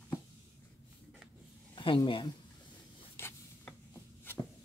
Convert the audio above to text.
Hangman.